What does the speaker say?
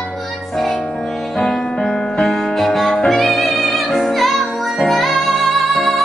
Would take wing, and I feel so alive.